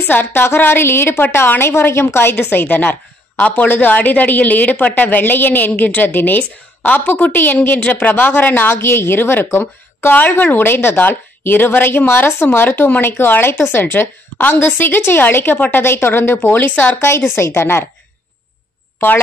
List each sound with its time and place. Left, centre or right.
0.0 s a woman's voice: left
2.5 s a woman's voice: left
15.8 s speech: left
16.5 s a woman's voice: left
17.6 s a woman's voice: left